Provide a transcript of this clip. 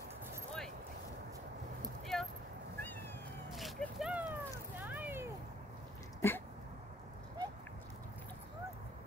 Boy. Leo. Good job. Nice.